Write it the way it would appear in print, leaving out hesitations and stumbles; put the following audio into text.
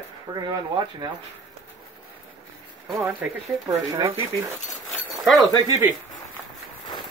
We're gonna go ahead and watch you now. Come on, take a shit for us now. Make pee-pee. Carlos, make pee-pee.